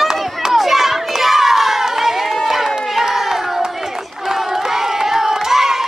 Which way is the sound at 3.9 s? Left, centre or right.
Centre.